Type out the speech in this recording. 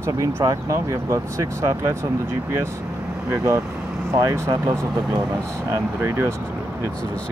Have been tracked now. We have got 6 satellites on the GPS. We have got 5 satellites of the GLONASS, and the radio is receiving.